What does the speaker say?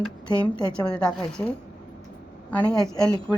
थेंब त्याच्यामध्ये टाकायचे आणि या लिक्विड.